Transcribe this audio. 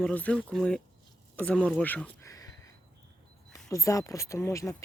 Морозилку ми заморожуємо. Запросто можна.